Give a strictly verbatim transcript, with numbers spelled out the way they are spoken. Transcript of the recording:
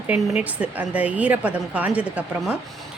Ten minutes அந்த ஈரப்பதம் காஞ்சதுக்கப்புறமா.